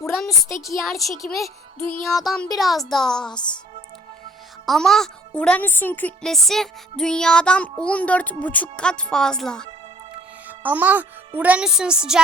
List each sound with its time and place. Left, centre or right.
0.3 s speech: centre
0.6 s speech: centre
3.3 s speech: centre
4.6 s a child's voice: centre